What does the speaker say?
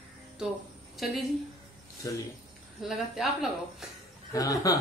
तो चलिए जी, चलिए लगाते, आप लगाओ। हाँ।